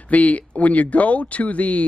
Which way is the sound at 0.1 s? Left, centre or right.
Left.